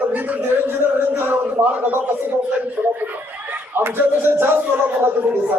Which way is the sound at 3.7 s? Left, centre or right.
Right.